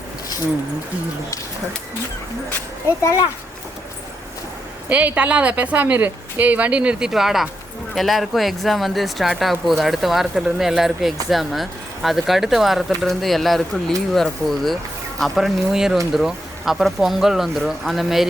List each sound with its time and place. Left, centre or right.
4.9 s a woman's voice: centre
7.1 s speech: centre